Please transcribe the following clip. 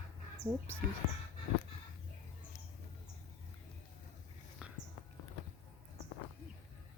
Whoopsie.